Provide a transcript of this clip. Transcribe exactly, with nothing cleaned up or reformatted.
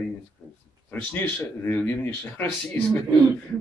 Зручніше, вірніше, російською.